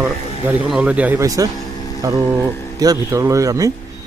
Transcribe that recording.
গাড়ীখন অলৰেডি আহি পাইছে আৰু এতিয়া ভিতৰলৈ আমি।